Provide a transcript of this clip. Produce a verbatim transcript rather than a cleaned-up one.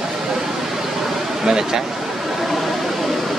Manager.